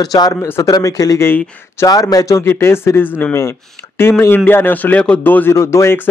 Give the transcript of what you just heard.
2017 में खेली गई 4 मैचों की टेस्ट सीरीज में टीम इंडिया ने ऑस्ट्रेलिया को 2-1 से।